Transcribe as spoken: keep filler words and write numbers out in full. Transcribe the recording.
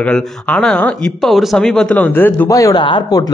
ஆனால் இப்போ ஒரு சமீபத்தில் வந்து துபாயோட ஏர்போர்ட்ல.